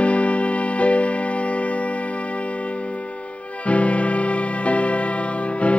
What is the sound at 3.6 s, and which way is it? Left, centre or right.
Music, left.